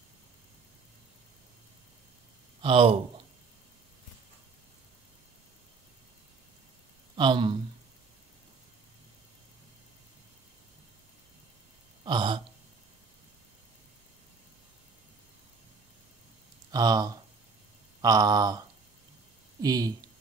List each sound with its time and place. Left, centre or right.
2.6 s speech: centre
7.2 s speech: centre
12.0 s a sound: centre
16.7 s speech: centre
19.6 s speech: centre